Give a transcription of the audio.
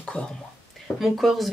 Corps, moi. Mon corps.